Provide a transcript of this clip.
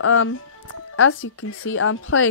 As you can see, I'm playing.